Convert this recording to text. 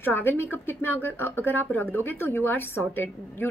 Travel makeup kit में अगर आप रख दोगे तो you are sorted. You.